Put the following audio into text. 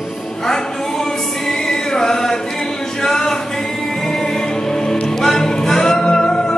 عدوا سيرة الجحيم.